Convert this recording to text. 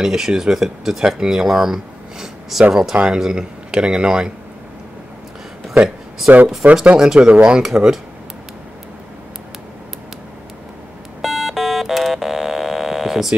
Any issues with it detecting the alarm several times and getting annoying. Okay, so first I'll enter the wrong code. You can see